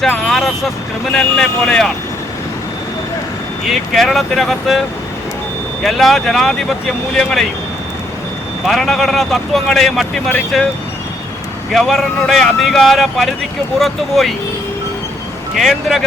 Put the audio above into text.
RSS ക്രിമിനലിനെ പോലെയാണ്. ഈ കേരളത്തിനകത്ത് എല്ലാ ജനാധിപത്യ മൂല്യങ്ങളെയും ഭരണഘടനാ തത്വങ്ങളെയും അട്ടിമറിച്ച് ഗവർണറുടെ അധികാര പരിധിക്ക് പുറത്തുപോയി കേന്ദ്ര.